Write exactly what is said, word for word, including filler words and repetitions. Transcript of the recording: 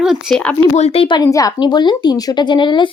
হচ্ছে, আপনি বলতেই পারেন যে আপনি বললেন তিনশোটা জেনারেলের।